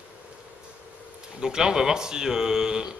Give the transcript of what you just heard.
Donc là, on va voir si